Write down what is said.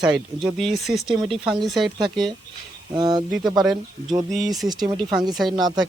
যদি systematic fungicide থাকে দিতে পারেন, যদি সিস্টেমেটিক ফাঙ্গিসাইড না থাকে।